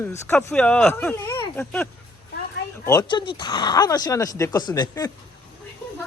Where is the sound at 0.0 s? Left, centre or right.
Centre.